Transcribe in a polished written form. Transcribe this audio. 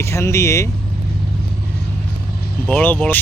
এখান দিয়ে বড় বড়।